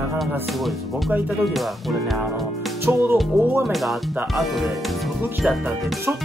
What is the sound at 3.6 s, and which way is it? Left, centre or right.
Speech, centre.